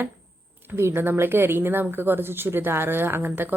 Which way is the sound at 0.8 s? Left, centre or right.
Right.